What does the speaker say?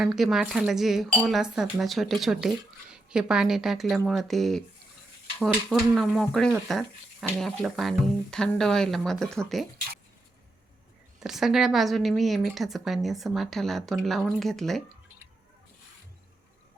कारण की माठाला जे होल असतात ना छोटे छोटे, हे पाणी टाकल्यामुळं ते होल पूर्ण मोकळे होतात आणि आपलं पाणी थंड व्हायला मदत होते. तर सगळ्या बाजूने मी हे मिठाचं पाणी असं माठाला आतून लावून घेतलं आहे.